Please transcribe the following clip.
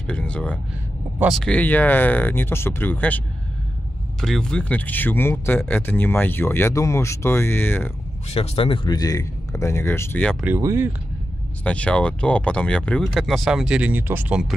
Теперь называю. Ну, к Москве я не то что привык, знаешь, привыкнуть к чему-то — это не мое. Я думаю, что и у всех остальных людей, когда они говорят, что я привык, сначала то, а потом я привык, это на самом деле не то, что он